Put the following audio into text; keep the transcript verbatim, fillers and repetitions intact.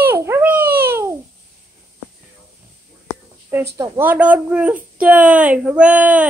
Hooray! It's the one hundredth day! Hooray!